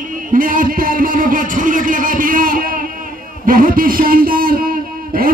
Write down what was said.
ने आज पहलवानों का झंझट लगा दिया, बहुत ही शानदार। और।